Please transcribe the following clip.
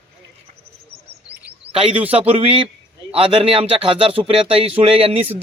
काही दिवसापूर्वी आदरणीय आमच्या खासदार सुप्रियाताई सुळे यांनी सुद्धा.